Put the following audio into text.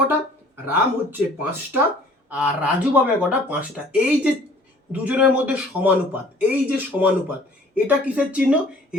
কটা? রাম হচ্ছে 5টা, আর রাজু পাবে কটা? 5টা। এই যে দুজনের মধ্যে সমানুপাত, এই যে সমানুপাত, এটা কিসের চিহ্ন?